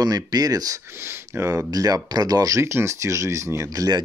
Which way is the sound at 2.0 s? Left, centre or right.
Right.